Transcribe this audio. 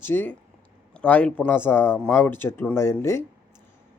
Royal పునాస మామిడి చెట్లు ఉన్నాయండి.